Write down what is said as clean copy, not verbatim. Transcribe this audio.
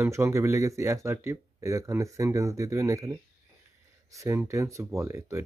আমি সংক্ষেপে লিখেছি অ্যাসার্টিভ, এখানে সেন্টেন্স দিয়ে দেবেন, এখানে সেন্টেন্স বলে। তো।